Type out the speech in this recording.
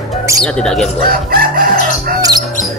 Ya, tidak gembol.